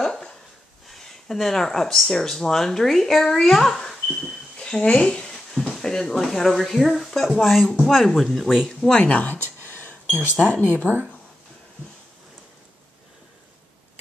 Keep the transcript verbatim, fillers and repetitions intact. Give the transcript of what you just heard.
And then our upstairs laundry area. Okay, I didn't look out over here, but why, why wouldn't we? Why not? There's that neighbor.